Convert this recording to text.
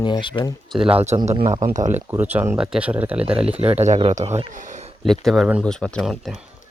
নিয়ে আসবেন। যদি লাল চন্দন না পান তাহলে গুরুচন বা কেশরের কালি দ্বারা লিখলেও এটা জাগ্রত হয়, লিখতে পারবেন ভোজপত্রের মধ্যে।